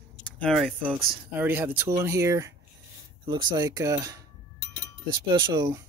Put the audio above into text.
All right, folks, I already have the tool in here. It looks like the special